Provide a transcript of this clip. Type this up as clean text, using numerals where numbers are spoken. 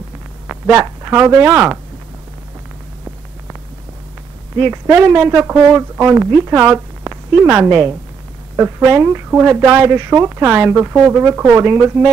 That's how they are. The experimenter calls on Vytautas Simane, a friend who had died a short time before the recording was made.